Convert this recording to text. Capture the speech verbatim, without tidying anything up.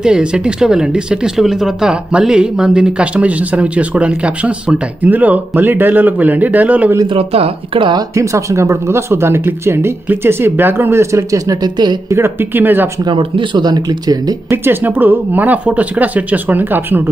అయితే సెట్టింగ్స్ లో వెళ్ళండి. సెట్టింగ్స్ లో వెళ్ళిన తర్వాత మళ్ళీ మనం దీన్ని కస్టమైజేషన్స్ అనేవి చేసుకోవడానికి ఆప్షన్స్ ఉంటాయి. ఇందులో మళ్ళీ డైలాగ్ లోకి వెళ్ళండి. డైలాగ్ లో వెళ్ళిన తర్వాత ఇక్కడ థీమ్స్ ఆప్షన్ కనబడుతుంది కదా, సో దాన్ని క్లిక్ చేయండి. క్లిక్ చేసి బ్యాక్గ్రౌండ్ మీద సెలెక్ట్ చేసినట్టయితే ఇక్కడ pick image option కనబడుతుంది. సో దాన్ని క్లిక్ చేయండి. క్లిక్ చేసినప్పుడు మన ఫొటోస్ ఇక్కడ సెట్ చేసుకోవడానికి ఆప్షన్ ఉంటుంది.